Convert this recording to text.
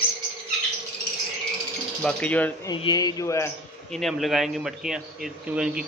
बाकी जो ये जो है इन्हें हम लगाएंगे मटकियाँ, क्योंकि इनकी।